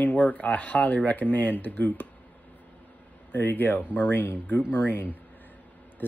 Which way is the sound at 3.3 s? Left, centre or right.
Left.